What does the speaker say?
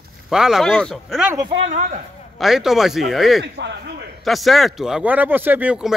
Fala agora. Isso. Eu não vou falar nada. Aí, Tomazinho, aí. Falar, não, tá certo. Agora você viu como é.